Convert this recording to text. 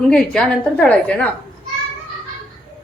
घ्यायच्या, नंतर दळायच्या ना.